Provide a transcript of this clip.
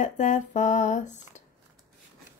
Get there fast.